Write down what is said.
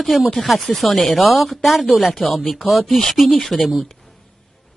متخصصان عراق در دولت آمریکا پیش بینی شده بود.